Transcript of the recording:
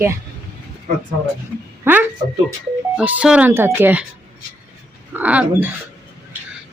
ಹಾಂ, 10,000 ಅಂತ ಅದಕ್ಕೆ.